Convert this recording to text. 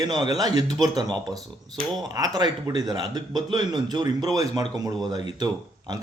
ಏನೂ ಆಗಲ್ಲ, ಎದ್ದು ಬರ್ತಾನೆ ವಾಪಸ್ಸು. ಸೊ ಆ ಥರ ಇಟ್ಬಿಟ್ಟಿದ್ದಾರೆ. ಅದಕ್ಕೆ ಬದಲು ಇನ್ನೊಂಚೂರು ಇಂಪ್ರೊವೈಸ್ ಮಾಡ್ಕೊಂಬಿಡ್ಬೋದಾಗಿತ್ತು ಅಂತ.